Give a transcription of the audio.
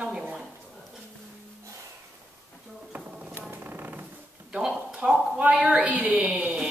Tell me one. Don't talk while you're eating.